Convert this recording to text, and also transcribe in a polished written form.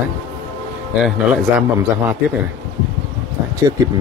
Đây, nó lại ra mầm ra hoa tiếp này này. Đấy, chưa kịp.